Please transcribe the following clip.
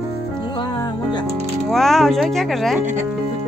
वाह, मजा। वाह, जो क्या कर रहा है?